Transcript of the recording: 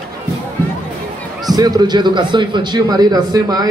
Centro de Educação Infantil Maria Iracema.